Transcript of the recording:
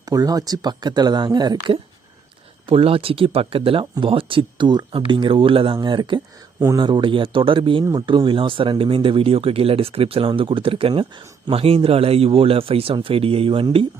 பொள்ளாச்சி பக்கத்தில் தாங்க இருக்குது. பொள்ளாச்சிக்கு பக்கத்தில் வாச்சித்தூர் அப்படிங்கிற ஊரில் தாங்க இருக்குது. ஓனருடைய தொடர்பு எண் மற்றும் விலாசம் ரெண்டுமே இந்த வீடியோக்கு கீழே டிஸ்கிரிப்ஷனில் வந்து கொடுத்துருக்காங்க. மஹேந்திராவில் யுவோவில் 575 DI வண்டி.